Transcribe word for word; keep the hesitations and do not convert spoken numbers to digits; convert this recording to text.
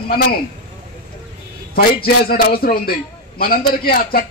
మనం ఫైట్ చేయాల్సిన అవసరం ఉంది. మనందరికీ ఆ చట్టం.